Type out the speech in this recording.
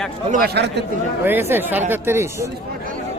হলো ভাই 33.5। হয়ে গেছে 33.5।